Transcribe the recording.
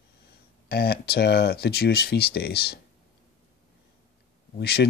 at the Jewish feast days. We shouldn't.